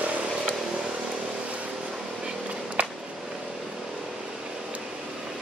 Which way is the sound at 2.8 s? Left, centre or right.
Right.